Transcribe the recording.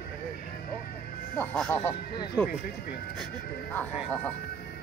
好好好。这边。好好好。